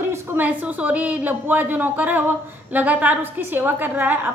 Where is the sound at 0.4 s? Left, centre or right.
Right.